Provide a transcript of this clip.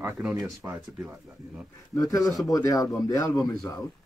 I can only aspire to be like that, you know. Now tell us about the album. The album is out.